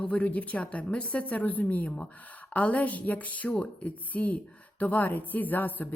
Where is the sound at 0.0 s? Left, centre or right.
Centre.